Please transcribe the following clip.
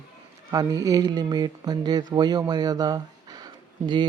आणि age limit म्हणजेच वयोमर्यादा जी.